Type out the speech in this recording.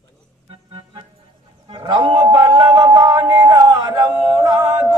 రమ్ము పల్లవ పానిరా రమ్ము నాకు.